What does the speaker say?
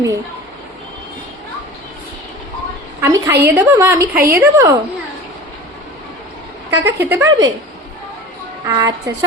মেয়ে। আমি খাইয়ে দেবো মা, আমি খাইয়ে দেবো। কাকা খেতে পারবে? আচ্ছা।